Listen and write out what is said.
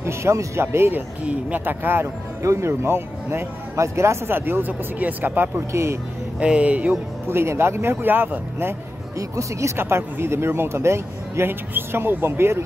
Enxames de abelha que me atacaram, eu e meu irmão, né? Mas graças a Deus eu consegui escapar porque eu pulei dentro d'água e mergulhava, né? E consegui escapar com vida, meu irmão também. E a gente chamou o bombeiro.